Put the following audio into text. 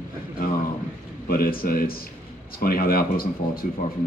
But it's funny how the apple doesn't fall too far from